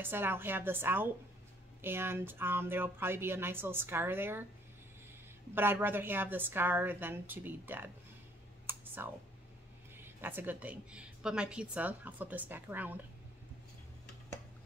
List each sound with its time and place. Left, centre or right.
0.0 s a woman's voice: centre
5.5 s a woman's voice: centre
8.6 s clicking: centre
10.0 s a woman's voice: centre